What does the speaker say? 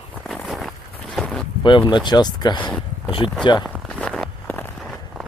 Певна частка життя.